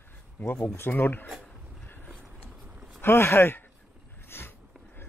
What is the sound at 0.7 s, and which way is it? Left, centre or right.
Speech, left.